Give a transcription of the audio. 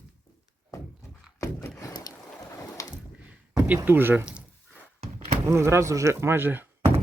І тут же воно зразу вже майже.